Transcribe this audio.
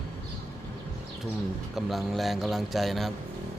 ทุ่มกำลังแรงกำลังใจนะครับ